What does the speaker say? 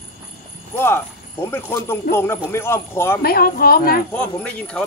ก็ผมเป็นคนตรงๆนะผมไม่อ้อมค้อม ไม่อ้อมค้อมนะ เพราะว่าผมได้ยินข่าวว่า